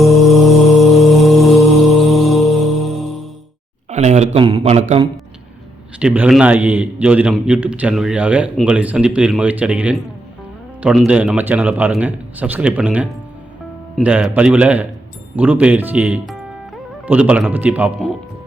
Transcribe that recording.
அனைவருக்கும் வணக்கம். ஸ்ரீ பிரகன்நாயகி ஜோதிடம் யூடியூப் சேனல் வழியாக உங்களை சந்திப்பதில் மகிழ்ச்சி அடைகிறேன். தொடர்ந்து நம்ம சேனலை பாருங்கள், சப்ஸ்கிரைப் பண்ணுங்கள். இந்த பதிவில் குரு பெயர்ச்சி பொது பலனை பற்றி பார்ப்போம்.